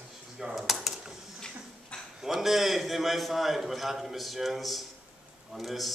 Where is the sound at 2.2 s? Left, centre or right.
Centre.